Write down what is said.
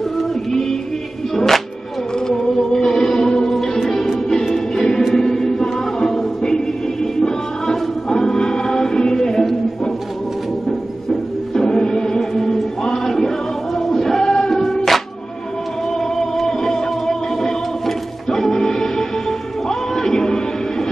英雄。天高地远把天空，中华有神。中华有。